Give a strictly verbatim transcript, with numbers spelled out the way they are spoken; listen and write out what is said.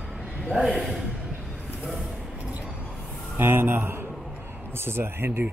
And uh, this is a Hindu.